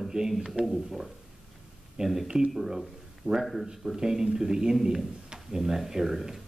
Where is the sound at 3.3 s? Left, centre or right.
Right.